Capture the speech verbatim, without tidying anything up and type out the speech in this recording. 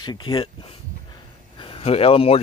Kit. Elmore.